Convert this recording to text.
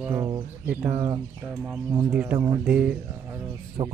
তো এটা মন্দিরটার মধ্যে।